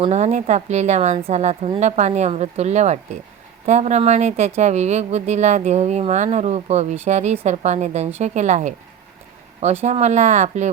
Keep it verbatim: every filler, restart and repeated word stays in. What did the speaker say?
उन्हाने तापलेल्या माणसाला थंड पाणी अमृततुल्य वाटते, त्याप्रमाणे त्याच्या विवेकबुद्धीला देहाभिमानरूप विषारी सर्पाने दंश केला आहे. अशा मला आपले.